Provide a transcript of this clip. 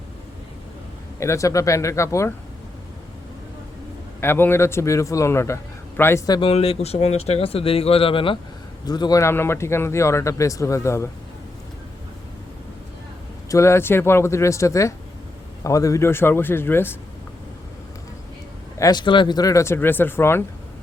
এটা হচ্ছে আপনার প্যান্টের কাপড় এবং এটা হচ্ছে বিউটিফুল ওড়নাটা। প্রাইস থাকবে অনলি 2150 টাকা। তো দেরি করা যাবে না, দ্রুত করে নাম, নাম্বার, ঠিকানা দিয়ে অর্ডারটা প্লেস করে ফেলতে হবে। চলে যাচ্ছি এর পরবর্তী ড্রেসটাতে, আমাদের ভিডিওর সর্বশেষ ড্রেস, অ্যাশ কালারের ভিতরে। এটা হচ্ছে ড্রেসের ফ্রন্ট।